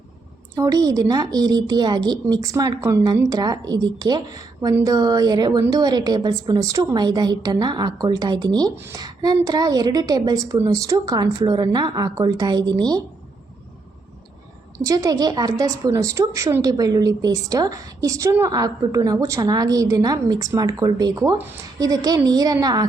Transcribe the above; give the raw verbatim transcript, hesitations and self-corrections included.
ನೋಡಿ, ಇದನ್ನು ಈ ರೀತಿಯಾಗಿ ಮಿಕ್ಸ್ ಮಾಡ್ಕೊಂಡ ನಂತರ ಇದಕ್ಕೆ ಒಂದು ಎರ ಒಂದೂವರೆ ಟೇಬಲ್ ಸ್ಪೂನಷ್ಟು ಮೈದಾ ಹಿಟ್ಟನ್ನು ಹಾಕ್ಕೊಳ್ತಾ ಇದ್ದೀನಿ. ನಂತರ ಎರಡು ಟೇಬಲ್ ಸ್ಪೂನಷ್ಟು ಕಾರ್ನ್ಫ್ಲೋರನ್ನು ಹಾಕ್ಕೊಳ್ತಾ ಇದ್ದೀನಿ. ಜೊತೆಗೆ ಅರ್ಧ ಸ್ಪೂನಷ್ಟು ಶುಂಠಿ ಬೆಳ್ಳುಳ್ಳಿ ಪೇಸ್ಟ್. ಇಷ್ಟನ್ನು ಹಾಕ್ಬಿಟ್ಟು ನಾವು ಚೆನ್ನಾಗಿ ಇದನ್ನು ಮಿಕ್ಸ್ ಮಾಡ್ಕೊಳ್ಬೇಕು. ಇದಕ್ಕೆ ನೀರನ್ನು.